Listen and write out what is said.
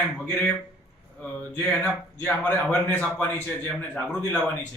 વગેરે જે અમારે અવેરનેસ આપવાની છે, જે અમને જાગૃતિ લાવવાની છે.